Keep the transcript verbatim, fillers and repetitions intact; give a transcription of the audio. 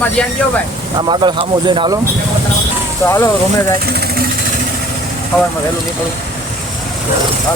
ધ્યાન દો ભાઈ. આમ આગળ સામો જોઈને હાલો. તો હાલો, રૂમે જાય, સવારમાં વહેલું નીકળું.